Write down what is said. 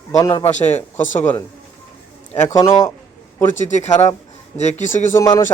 বন্যার পাশে খরচ করেন। এখনও পরিস্থিতি খারাপ যে কিছু কিছু মানুষ।